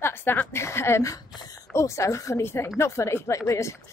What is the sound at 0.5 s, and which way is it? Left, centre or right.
Speech, left.